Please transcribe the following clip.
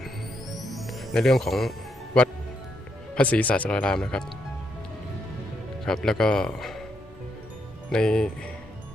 ในเรื่องของวัด พระศรีศาสดารามนะครับ ครับ แล้วก็ ใน